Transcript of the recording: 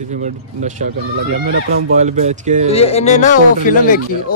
फिर मैं नशा करने लग गया। मैंने अपना मोबाइल बेच के ये इन्हें ना वो फिल्म देखी।